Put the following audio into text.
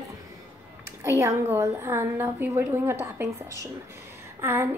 A young girl, and we were doing a tapping session, and